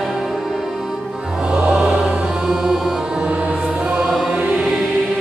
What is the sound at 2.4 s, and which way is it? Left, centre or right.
Music, centre.